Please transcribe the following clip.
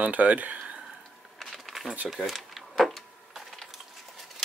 Untied. That's okay.